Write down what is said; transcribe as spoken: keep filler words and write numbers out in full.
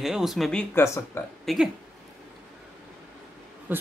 है उसमें भी कर सकता है, ठीक है।